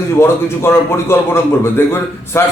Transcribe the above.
বড় কিছু করার পরিকল্পনা করবে, দেখবেন।